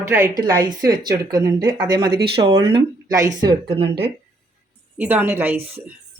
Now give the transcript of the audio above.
ആയിട്ട് ലൈസ് വെച്ചെടുക്കുന്നുണ്ട്. അതേമാതിരി ഷോളിനും ലൈസ് വെക്കുന്നുണ്ട്. ഇതാണ് ലൈസ്.